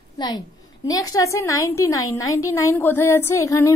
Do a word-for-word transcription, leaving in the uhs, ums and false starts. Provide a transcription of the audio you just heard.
Line. Next আছে ninety nine. Ninety nine কোথায় আছে? এখানে।